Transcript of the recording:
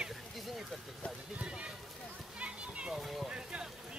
Di sini.